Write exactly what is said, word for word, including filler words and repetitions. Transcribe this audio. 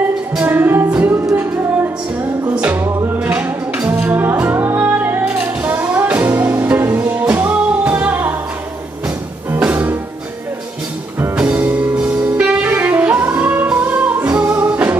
'Cause you've been running circles all around my heart and my head. Oh, I, I was so.